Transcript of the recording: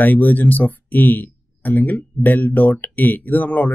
Divergence of A അല്ലെങ്കിൽ del dot A, ഇത് നമ്മൾ ഓൾറെഡി.